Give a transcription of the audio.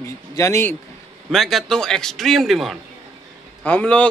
यानी मैं कहता हूँ एक्सट्रीम डिमांड। हम लोग।